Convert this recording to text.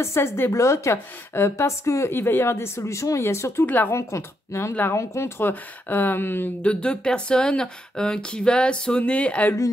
Ça se débloque parce qu'il va y avoir des solutions. Il y a surtout de la rencontre, hein, de la rencontre de deux personnes qui va sonner à